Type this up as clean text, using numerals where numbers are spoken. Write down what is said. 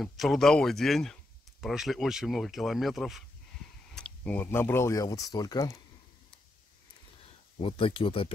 Трудовой день. Прошли очень много километров. Вот, набрал я вот столько. Вот такие вот опять.